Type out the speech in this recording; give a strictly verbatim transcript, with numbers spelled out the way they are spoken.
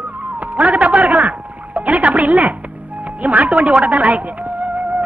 உனக்கு தப்பா இருக்கலாம், எனக்கு அப்படி இல்ல. நீ மாட்டு வண்டி ஓட்டத்தான் லாயக்கு.